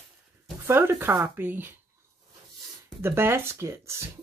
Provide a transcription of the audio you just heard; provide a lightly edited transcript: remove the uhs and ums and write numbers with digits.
photocopy the baskets.